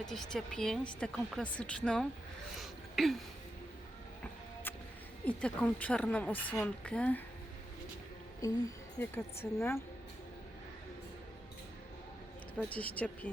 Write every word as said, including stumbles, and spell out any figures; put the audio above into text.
dwadzieścia pięć, taką klasyczną i taką czarną osłonkę. I jaka cena? dwadzieścia pięć.